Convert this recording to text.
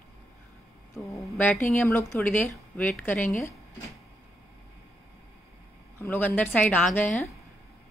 तो बैठेंगे हम लोग थोड़ी देर, वेट करेंगे। हम लोग अंदर साइड आ गए हैं।